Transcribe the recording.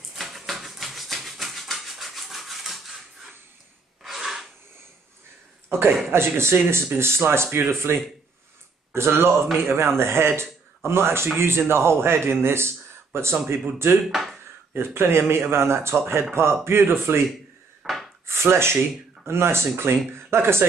Okay, as you can see, this has been sliced beautifully. There's a lot of meat around the head. I'm not actually using the whole head in this, but some people do. There's plenty of meat around that top head part. Beautifully fleshy and nice and clean. Like I say,